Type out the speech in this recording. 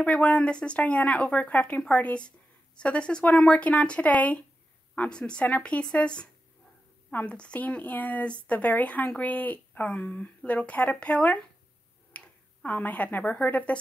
Everyone, this is Diana over at Crafting Parties. So this is what I'm working on today. Some centerpieces. The theme is the very hungry little caterpillar. I had never heard of this